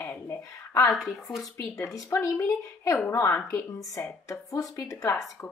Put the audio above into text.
Altri full speed disponibili e uno anche in set. Full speed classico.